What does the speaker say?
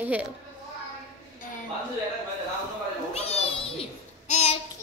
Who? Me.